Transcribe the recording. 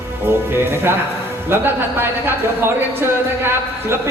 โอเคนะครับลำดับถัดไปนะครับ เดี๋ยวขอเรียนเชิญนะครับศิลปิน